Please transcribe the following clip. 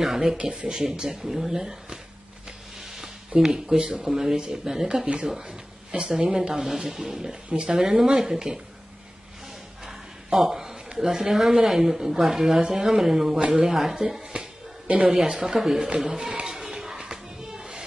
Che fece Jack Muller. Quindi questo, come avrete bene capito, è stato inventato da Jack Muller. Mi sta venendo male perché ho la telecamera e guardo dalla telecamera e non guardo le carte e non riesco a capire quello che faccio.